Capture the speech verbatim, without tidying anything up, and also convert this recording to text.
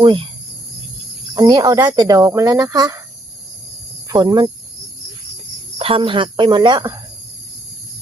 อุ้ย อันนี้เอาได้แต่ดอกมันแล้วนะคะ ฝนมัน ทำหักไปหมดแล้ว